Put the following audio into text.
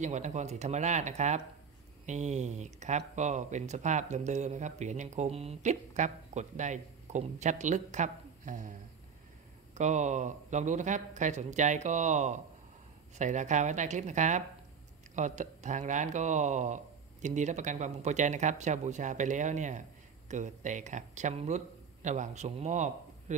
จังหวัดนครศรีธรรมราชนะครับ นี่ครับก็เป็นสภาพเดิมๆนะครับเหรียญยังคมกริบครับกดได้คมชัดลึกครับ ก็ลองดูนะครับใครสนใจก็ ใส่ราคาไว้ใต้คลิปนะครับ ก็ทางร้านก็ ยินดีรับประกันความพึงพอใจนะครับเช่าบูชาไปแล้วเนี่ยเกิดแตกหักชำรุดระหว่างส่งมอบ